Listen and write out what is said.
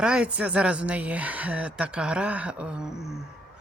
Грається зараз у неї така гра.